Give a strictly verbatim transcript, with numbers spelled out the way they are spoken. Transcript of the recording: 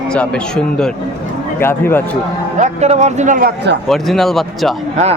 আচ্ছা, বেশ সুন্দর গাভী বাছুর। একেবারে অরিজিনাল বাচ্চা। অরিজিনাল বাচ্চা। হ্যাঁ।